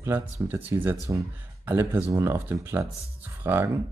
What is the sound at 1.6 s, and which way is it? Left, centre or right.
Speech, right.